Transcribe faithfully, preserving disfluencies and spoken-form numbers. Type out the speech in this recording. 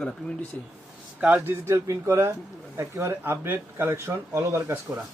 Premium দিছে কাজ, digital print করা, একেবারে update collection, all over কাজ করা।